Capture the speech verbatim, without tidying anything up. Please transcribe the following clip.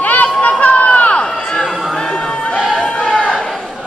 Yes, Nicole!